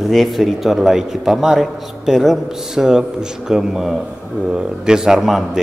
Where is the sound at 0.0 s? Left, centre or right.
Centre.